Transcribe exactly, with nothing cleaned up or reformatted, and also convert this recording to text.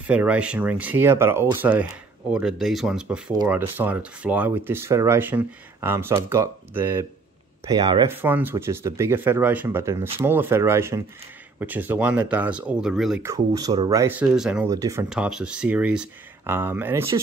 Federation rings here, but I also ordered these ones before I decided to fly with this Federation. Um, so I've got the P R F ones, which is the bigger Federation, but then the smaller Federation, which is the one that does all the really cool sort of races and all the different types of series. Um, and it's just